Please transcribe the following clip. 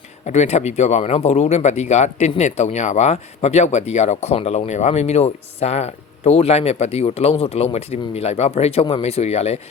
အတွင်ထပ်ပြီးပြောပါမယ်နော်ဗုဒ္ဓတွင်ပတ်တီးက1 2 3ညပါ။မပြောက်ပတ်တီးကတော့ခွန်တစ်လုံးနဲ့ပါ။မိမိတို့ဇာတိုးလိုက်မဲ့ပတ်တီးကိုတစ်လုံးဆိုတစ်လုံးမထိထိမိမိလိုက်ပါ။ break ချုပ်မဲ့မိတ်ဆွေတွေကလည်း